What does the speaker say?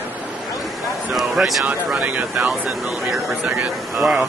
So right now it's running 1,000 millimeters per second. Wow.